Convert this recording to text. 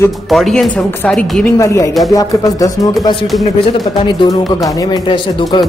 जो ऑडियंस है वो सारी गेमिंग वाली आएगी। अभी आपके पास 10 लोगों के पास यूट्यूब ने भेजा तो पता नहीं 2 लोगों का गाने में इंटरेस्ट है, 2 का।